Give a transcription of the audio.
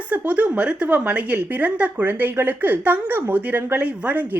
பொது மருத்துவமனையில் பிறந்த குழந்தைகளுக்கு தங்க மோதிரங்களை வழங்கி.